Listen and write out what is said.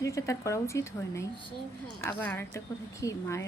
যেটা তার করা উচিত হয় নাই। আবার আরেকটা কথা কি, মায়ের।